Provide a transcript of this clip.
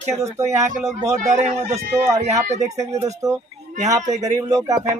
देखिए दोस्तों, यहाँ के लोग बहुत डरे हुए हैं दोस्तों। और यहाँ पे देख सकते हैं दोस्तों, यहाँ पे गरीब लोग का।